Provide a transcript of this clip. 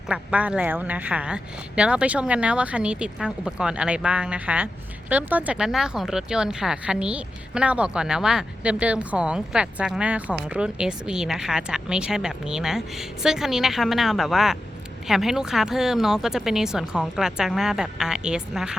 กลับบ้านแล้วนะคะเดี๋ยวเราไปชมกันนะว่าคันนี้ติดตั้งอุปกรณ์อะไรบ้างนะคะ เริ่มต้นจากด้านหน้าของรถยนต์ค่ะ คันนี้มะนาวบอกก่อนนะว่าเดิมๆของกระจังหน้าของรุ่น SV นะคะ จะไม่ใช่แบบนี้นะ ซึ่งคันนี้นะคะมะนาวแบบว่าแถมให้ลูกค้าเพิ่มเนาะก็จะเป็นในส่วนของกระจังหน้าแบบ RS นะคะ